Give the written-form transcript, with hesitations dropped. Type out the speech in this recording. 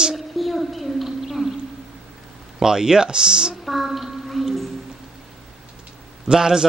Why, yes. That is